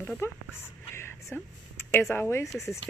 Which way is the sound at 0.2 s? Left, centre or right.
Left.